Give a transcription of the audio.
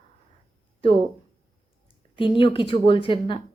তো তিনিও কিছু বলছেন না।